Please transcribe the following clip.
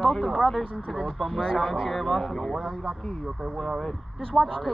Both the brothers into the Yo voy para México, ¿qué pasa? Yo voy a ir aquí, yo te voy a ver. Just watch.